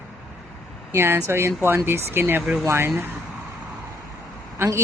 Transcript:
Yan, so ayan po ang Diskin, everyone. Ang